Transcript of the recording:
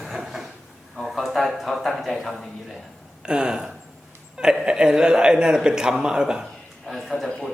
เขาตั้งใจทำอย่างนี้เลยฮะ ไอ้แล้วไอ้นั่นเป็นธรรมะหรือเปล่า เขาจะพูด